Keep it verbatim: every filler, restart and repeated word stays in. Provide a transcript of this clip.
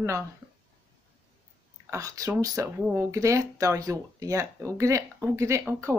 Ah, Tromsø, hun Greta Jo je, hun Gre, hun Gre, og hva.